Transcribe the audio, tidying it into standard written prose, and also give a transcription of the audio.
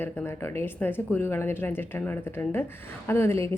ചേർക്കുന്നത് കേട്ടോ. ഡേറ്റ്സ് എന്ന് വെച്ചാൽ കുരു കളഞ്ഞിട്ട് 5-8 എണ്ണം എടുത്തിട്ടുണ്ട്. അതും അതിലേക്ക്.